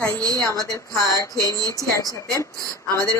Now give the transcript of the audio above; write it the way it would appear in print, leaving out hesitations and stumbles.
খাইয়েই আমাদের খেয়ে নিয়েছি একসাথে। আমাদের।